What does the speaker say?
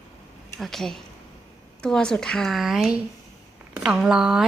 โอเค ตัวสุดท้าย